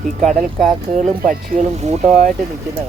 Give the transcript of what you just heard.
ഈ കടൽക്കാക്കകളും പക്ഷികളും കൂട്ടമായിട്ട് നിൽക്കുന്ന.